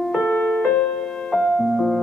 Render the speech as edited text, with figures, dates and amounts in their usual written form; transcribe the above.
(no speech)